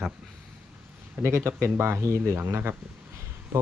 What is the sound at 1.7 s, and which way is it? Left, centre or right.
Speech, right.